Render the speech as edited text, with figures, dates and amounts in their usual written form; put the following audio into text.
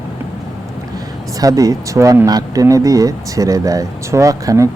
সাদি ছোঁয়ার নাক টেনে দিয়ে ছেড়ে দেয়। ছোঁয়া খানিক।